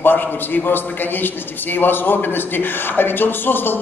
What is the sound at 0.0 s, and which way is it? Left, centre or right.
A man's voice, left.